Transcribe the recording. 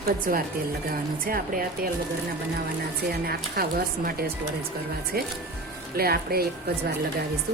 જ વાર તેલ લગાવવાનું છે. આપણે આ તેલ વગરના બનાવવાના છે અને આખા વર્ષ માટે સ્ટોરેજ કરવા છે, એટલે આપણે એક જ વાર લગાવીશું.